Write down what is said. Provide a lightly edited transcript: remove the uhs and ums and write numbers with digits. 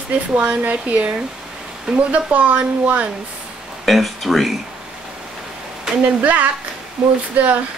This one right here. You move the pawn once. F3. And then black moves the